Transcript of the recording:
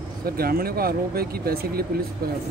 Sir, ग्रामीणों का आरोप है कि पैसे के लिए पुलिस।